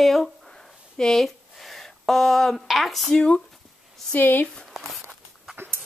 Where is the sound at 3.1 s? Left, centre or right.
Centre.